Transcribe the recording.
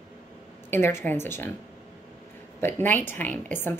in their transition. But nighttime is something